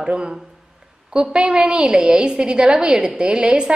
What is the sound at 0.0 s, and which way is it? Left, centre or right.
A woman's voice, centre.